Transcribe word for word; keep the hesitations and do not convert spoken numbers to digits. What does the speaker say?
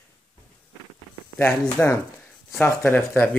Dəhlizdən sağ tərəfdə bir